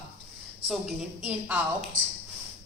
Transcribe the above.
So again, in, out.